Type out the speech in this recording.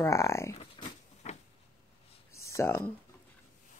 Dry. So.